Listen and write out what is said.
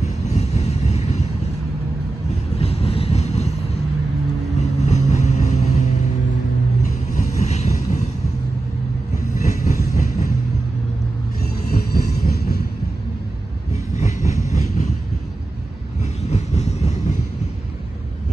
(no speech)